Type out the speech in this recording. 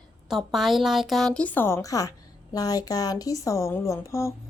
ต่อไปรายการที่2ค่ะ รายการที่2หลวงพ่อ